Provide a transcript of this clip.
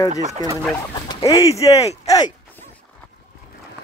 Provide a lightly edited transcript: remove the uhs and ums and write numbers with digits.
Just coming up. Easy! Hey!